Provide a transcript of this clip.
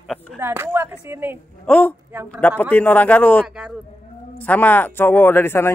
Udah dua ke sini. Oh, Yang pertama dapetin orang Garut. Garut. Sama cowok dari sana.